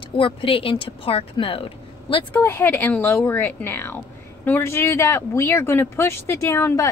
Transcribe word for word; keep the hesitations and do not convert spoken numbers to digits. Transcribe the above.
Or put it into park mode. Let's go ahead and lower it now. In order to do that, we are gonna push the down button.